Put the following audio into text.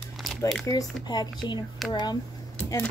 But here's the packaging for them. And